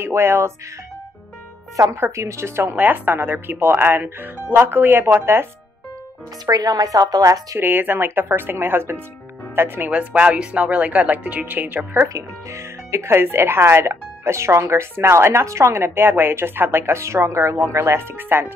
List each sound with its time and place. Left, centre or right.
0.0 s speech: right
1.8 s speech: right
2.1 s speech: right
2.7 s speech: right
6.5 s a woman's voice: right
7.5 s speech: right
9.8 s speech: right
12.1 s speech: right